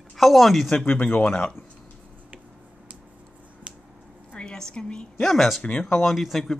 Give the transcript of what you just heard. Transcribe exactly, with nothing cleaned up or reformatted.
How long do you think we've been going out? Are you asking me? Yeah, I'm asking you. How long do you think we've